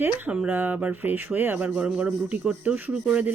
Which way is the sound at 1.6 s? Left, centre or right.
Centre.